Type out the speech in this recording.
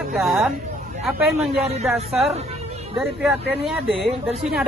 Kan apa yang menjadi dasar dari pihak TNI AD, dari sini ada.